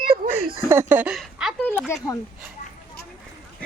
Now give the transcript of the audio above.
আর তুই এখন।